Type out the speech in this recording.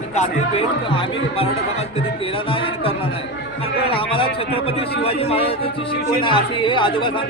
जातीभेद आम्ही मराठा समाज कधी केला नाही आणि करणार नाही. पण आम्हाला छत्रपती शिवाजी महाराजांची शिकवण आहे अशी हे आजोबा सांगतात.